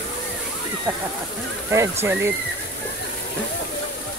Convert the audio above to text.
El Chelito.